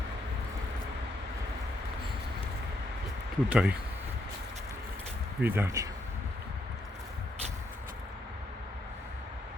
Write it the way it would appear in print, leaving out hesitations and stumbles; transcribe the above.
Tutaj widać.